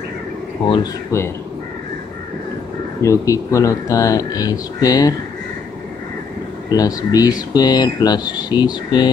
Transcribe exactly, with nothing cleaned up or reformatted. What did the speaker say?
whole square, जो कि equal होता है a square plus b square plus c square।